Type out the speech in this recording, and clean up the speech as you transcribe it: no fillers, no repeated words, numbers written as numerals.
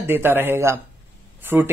देता रहेगा। फ्रूटिंग।